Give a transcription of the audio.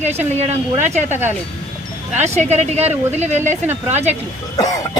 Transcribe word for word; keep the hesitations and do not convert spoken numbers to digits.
అప్లికేషన్లు ఇవ్వడం కూడా చేత కాలేదు. రాజశేఖర రెడ్డి గారు వదిలి వెళ్ళేసిన ప్రాజెక్టులు.